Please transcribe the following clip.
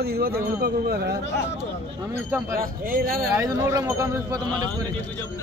ఇష్టం 500 ముఖం చూసిపోతామంటే.